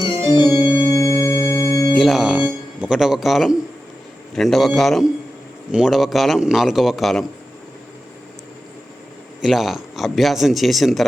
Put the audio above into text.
ఇలా ఒకటవ కాలం, రెండవ కాలం, మూడవ కాలం, నాలుగవ కాలం ఇలా అభ్యాసం చేసిన తర్వాత.